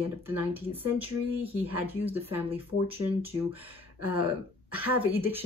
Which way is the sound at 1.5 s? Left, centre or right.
Centre.